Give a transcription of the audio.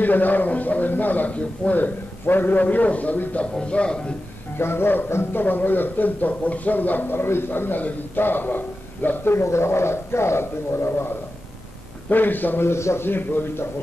Miren, ahora no saben nada quién fue, fue gloriosa Vita Fossati, cantaba en Radio Atento con Cerda Ferrer y Sabina de guitarra, la tengo grabada acá, la tengo grabada. Pensa, me decía siempre de Vita Fossati.